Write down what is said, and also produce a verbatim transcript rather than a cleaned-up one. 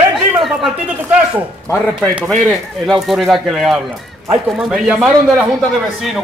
Ven, dímelo para partirte tu caso. Más respeto, mire, es la autoridad que le habla. Ay, comando. Me llamaron de la Junta de Vecinos.